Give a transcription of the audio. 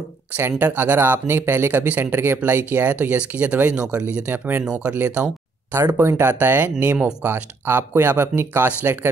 Centre, अगर आपने पहले कभी सेंटर के अप्लाई किया है तो येस कीजिए, अदरवाइज नो कर लीजिए। तो यहाँ पे मैं नो कर लेता हूँ। थर्ड पॉइंट आता है name of cast. आपको यहाँ पर अपनी कास्ट सेलेक्ट कर।